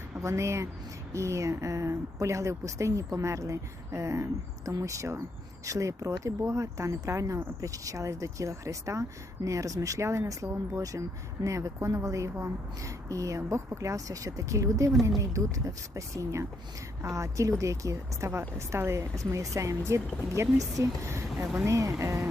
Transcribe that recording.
Вони і полягли в пустині, померли, тому що йшли проти Бога та неправильно причащались до тіла Христа, не розмишляли над Словом Божим, не виконували його. І Бог поклявся, що такі люди, вони не йдуть в спасіння. А ті люди, які стали з Мойсеєм в єдності, вони